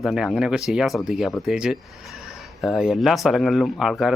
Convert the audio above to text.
തന്നെ അങ്ങനെയൊക്കെ ചെയ്യാൻ ശ്രദ്ധിക്കുക. പ്രത്യേകിച്ച് എല്ലാ സ്ഥലങ്ങളിലും ആൾക്കാർ.